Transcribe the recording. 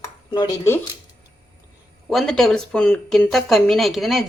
ನೋಡಿ, ಇಲ್ಲಿ 1 ಟೇಬಲ್ ಸ್ಪೂನ್ಗಿಂತ ಕಮ್ಮಿನೇ ಹಾಕಿದ್ದೀನಿ.